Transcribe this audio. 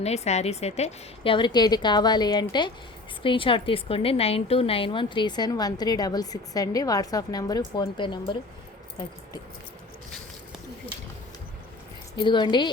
ఉన్నాయి శారీస్ అయితే. ఎవరికి ఏది కావాలి అంటే స్క్రీన్ షాట్ తీసుకోండి. 9291371366 అండి WhatsApp number, PhonePe number. 550. ఇదిగోండి.